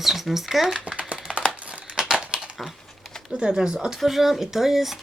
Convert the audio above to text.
Szesnastka. O, tutaj od razu otworzyłam i to jest.